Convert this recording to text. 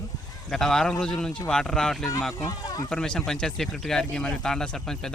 గత వారం రోజుల నుంచి వాటర్ రావట్లేదు మాకు. ఇన్ఫర్మేషన్ పంచాయత్ సెక్రటరీ గారికి మరియు తాండా సర్పంచ్ పెద్ద.